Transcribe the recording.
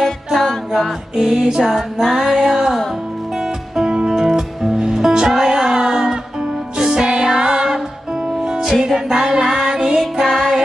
했던 거 잊었나요? 줘요, 주세요. 지금 달라니까요.